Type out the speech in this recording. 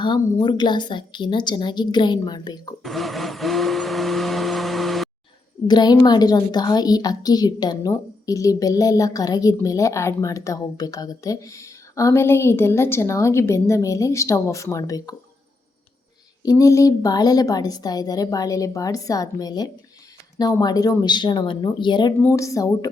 3 glass ಅಕ್ಕಿನ ಚೆನ್ನಾಗಿ grind ಮಾಡಬೇಕು. ಗ್ರೈಂಡ್ ಮಾಡಿರೋಂತಹ ಈ ಅಕ್ಕಿ ಹಿಟ್ಟನ್ನು ಇಲ್ಲಿ ಬೆಲ್ಲ ಎಲ್ಲ ಕರಗಿದ ಮೇಲೆ ಆ್ಯಡ್ ಮಾಡ್ತಾ ಹೋಗಬೇಕಾಗುತ್ತೆ. ಆಮೇಲೆ ಇದೆಲ್ಲ ಚೆನ್ನಾಗಿ ಬೆಂದ ಮೇಲೆ ಸ್ಟವ್ ಆಫ್ ಮಾಡಬೇಕು. ಇನ್ನಿಲ್ಲಿ ಬಾಳೆಲೆ ಬಾಡಿಸ್ತಾ ಇದ್ದಾರೆ. ಬಾಳೆಲೆ ಬಾಡಿಸಾದ್ಮೇಲೆ ನಾವು ಮಾಡಿರೋ ಮಿಶ್ರಣವನ್ನು 2-3 ಸೌಟು.